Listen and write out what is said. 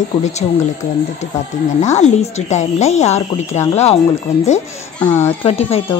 குடித்தவங்களுக்கு வந்துட்டு பார்த்திங்கன்னா லீஸ்ட் டைமில் யார் குடிக்கிறாங்களோ அவங்களுக்கு வந்து 25,000.